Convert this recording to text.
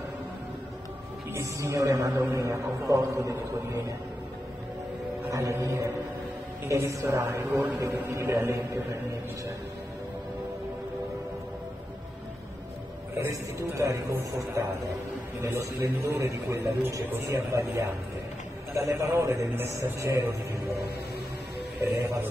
Il Signore manda un a conforto delle tue pene, a lenire e ristorare i colpi che fibre all'empio carnefice. Restituta riconfortata nello splendore di quella luce così abbagliante dalle parole del messaggero di Dio, Eva.